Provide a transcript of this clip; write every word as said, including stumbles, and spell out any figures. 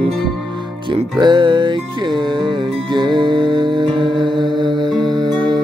Can bake again.